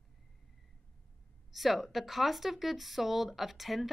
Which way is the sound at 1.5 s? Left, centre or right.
Centre.